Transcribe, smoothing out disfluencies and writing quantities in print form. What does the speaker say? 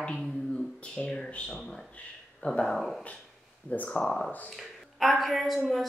Do you care so much about this cause? I care so much.